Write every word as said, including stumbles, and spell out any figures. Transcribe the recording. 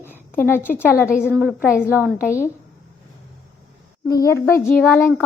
తినొచ్చు. చాలా రీజనబుల్ ప్రైస్లో ఉంటాయి. Near by Jeevalayam.